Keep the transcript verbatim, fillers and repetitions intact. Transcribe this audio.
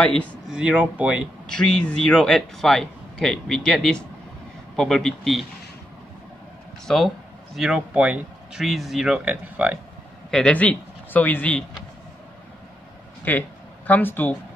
Is zero point three zero eight five. Okay, we get this probability. So zero point three zero eight five. Okay, that's it. So easy. Okay, comes to.